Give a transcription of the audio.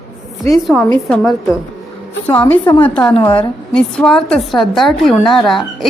श्री स्वामी समर्थ. स्वामी समर्थांवर निस्वार्थ श्रद्धा ठेवणारा.